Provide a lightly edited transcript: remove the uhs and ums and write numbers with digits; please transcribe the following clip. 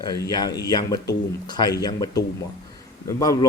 ยางมะตูม ไข่ยางมะตูม မး ဘၣ်ဘျီ